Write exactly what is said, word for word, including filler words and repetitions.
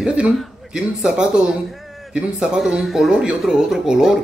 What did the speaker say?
Mira, tiene un, tiene un zapato de un, tiene un zapato de un color y otro de otro color.